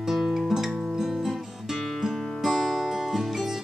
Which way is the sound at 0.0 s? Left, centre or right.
Centre.